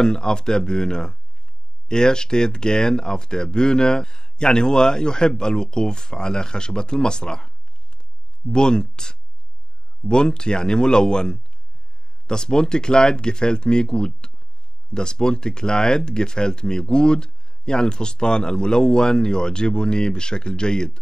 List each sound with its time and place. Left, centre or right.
0.0 s speech: centre